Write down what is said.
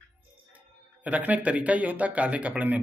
रखने का तरीका ये होता है, काले कपड़े में।